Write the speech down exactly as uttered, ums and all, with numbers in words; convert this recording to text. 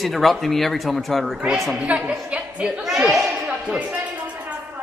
Interrupting me every time I try to record something. Yeah, yeah, shush, shush.